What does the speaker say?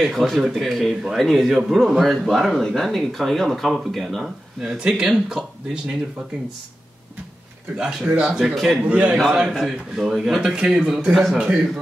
Culture with the K, bro. Anyways, yo, Bruno Mars, bro. I don't like that nigga. He on the come up again, huh? Yeah, Taken. They just named their fucking their kid, bro. Yeah, exactly. With the K, bro. K, bro.